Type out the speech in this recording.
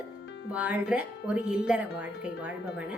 வாழ்ற ஒரு இல்லற வாழ்க்கை வாழ்பவனை.